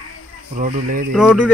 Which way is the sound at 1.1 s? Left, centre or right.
Centre.